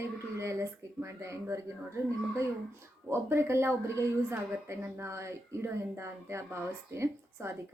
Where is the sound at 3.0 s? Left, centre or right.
Right.